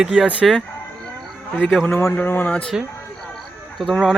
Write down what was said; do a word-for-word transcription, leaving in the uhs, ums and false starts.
কি আছে, এদিকে হনুমান টনুমান আছে। তো তোমরা অনেক।